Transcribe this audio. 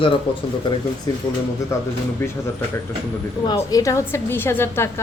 যারা পছন্দ করে একদম সিম্পলের মধ্যে, তাদের জন্য 20,000 টাকা একটা সুন্দর ডিজাইন। ওয়াও, এটা হচ্ছে 20,000 টাকা।